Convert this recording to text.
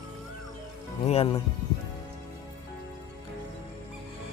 นี่อันหนึ่ง